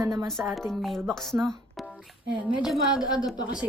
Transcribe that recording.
Na naman sa ating mailbox, no? Ayan, medyo maaga-aga pa kasi.